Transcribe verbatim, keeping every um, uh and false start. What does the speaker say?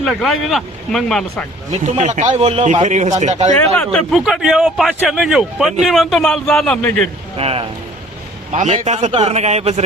राहिली ना, मग मला सांग. मी तुम्हाला काय बोललो? ही खरी गोष्ट आहे. संध्याकाळी ते ना ते फुकट घेऊ, पाचशे न घेऊ, पण मी म्हणतो मला जाणार नाही घरी. हा. एक तासात मामा, एक सांगू का? पूर्ण गायबच.